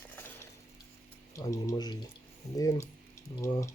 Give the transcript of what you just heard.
А ні, може. Один, два.